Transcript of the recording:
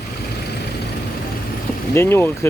เดี๋ยวยู่ก็ขึ้น